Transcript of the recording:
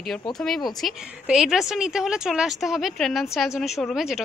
ভিডিওর প্রথমেই বলছি। তো এই ড্রেসটা নিতে হলে চলে আসতে হবে trend and style জোনের শোরুমে, যেটা।